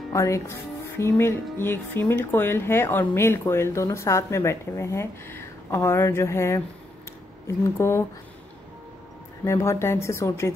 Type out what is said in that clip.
और एक फीमेल, ये एक फीमेल कोयल है और मेल कोयल दोनों साथ में बैठे हुए हैं। और जो है इनको मैं बहुत टाइम से सोच रही।